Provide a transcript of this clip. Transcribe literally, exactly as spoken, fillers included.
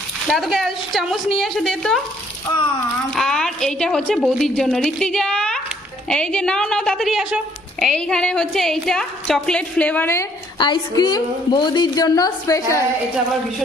দাদুকে চামচ নিয়ে এসে দে তো। আর এইটা হচ্ছে বৌদির জন্য। ঋত্বিজা, এই যে নাও নাও, তাড়াতাড়ি আসো। এইখানে হচ্ছে এইটা চকলেট ফ্লেভারের আইসক্রিম, বৌদির জন্য স্পেশাল। এটা আমার ভীষণ।